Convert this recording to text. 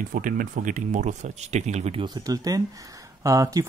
Infotainment for getting more of such technical videos. So till then, keep